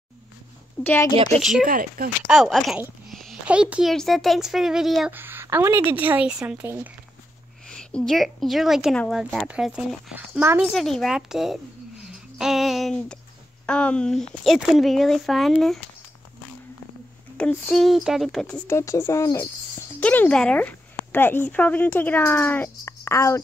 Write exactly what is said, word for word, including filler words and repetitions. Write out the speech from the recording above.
Did I get a picture? yep, You got it. Go. Oh, okay. Hey, Tirzah, thanks for the video. I wanted to tell you something. You're, you're like gonna love that present. Mommy's already wrapped it, and um, it's gonna be really fun. You can see Daddy put the stitches in. It's getting better, but he's probably gonna take it on out.